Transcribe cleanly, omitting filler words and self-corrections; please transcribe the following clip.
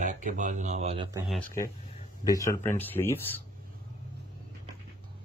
Back के बाद जनाब आ जाते हैं इसके digital print sleeves.